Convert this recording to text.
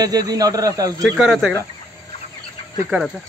जे दिन ऑर्डर रहता है ठीक करत एकरा, ठीक करत।